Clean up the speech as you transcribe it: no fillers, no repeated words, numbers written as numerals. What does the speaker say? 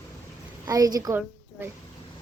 আর এই যে গরম জল।